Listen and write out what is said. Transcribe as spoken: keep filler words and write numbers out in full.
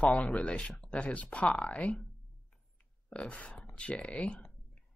Following relation, that is pi of j.